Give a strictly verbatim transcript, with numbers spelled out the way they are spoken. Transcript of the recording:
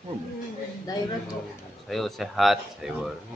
Sayur sehat, sayur.